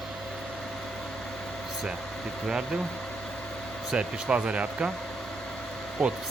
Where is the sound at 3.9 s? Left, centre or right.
Centre.